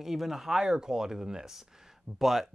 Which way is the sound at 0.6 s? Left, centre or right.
Centre.